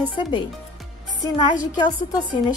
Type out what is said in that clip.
Receber. Sinais de que a ocitocina